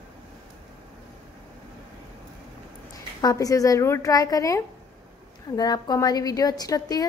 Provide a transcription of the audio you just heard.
आप इसे ज़रूर ट्राई करें। अगर आपको हमारी वीडियो अच्छी लगती है।